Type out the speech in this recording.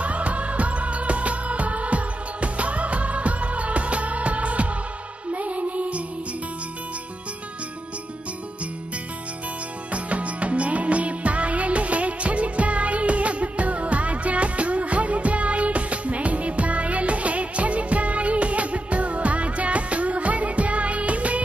मैंने पायल है छनकाई, अब तो आजा तू हर जाई। मैंने पायल है छनकाई, अब तो आजा तू हर जाई।